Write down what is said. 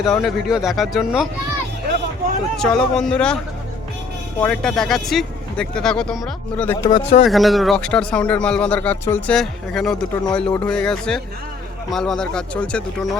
এই ধরনের ভিডিও দেখার জন্য। তো চলো বন্ধুরা, পরেরটা দেখাচ্ছি, দেখতে থাকো তোমরা। বন্ধুরা দেখতে পাচ্ছ এখানে রকস্টার সাউন্ডের মাল বাঁধার কাজ চলছে। এখানেও দুটো নয় লোড হয়ে গেছে, মাল বাঁধার কাজ চলছে দুটো নয়।